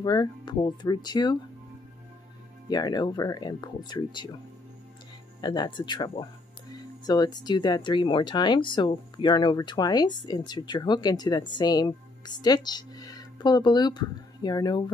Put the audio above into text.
Pull through 2, yarn over, and pull through 2. And that's a treble. So let's do that 3 more times. So yarn over twice, insert your hook into that same stitch, pull up a loop, yarn over.